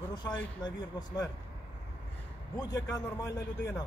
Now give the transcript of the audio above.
Вирушають на вірну смерть. Будь-яка нормальна людина.